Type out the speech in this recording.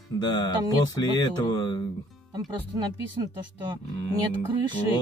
Да, там после этого... Там просто написано то, что нет крыши.